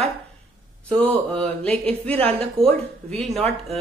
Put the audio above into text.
So like if we run the code, we'll not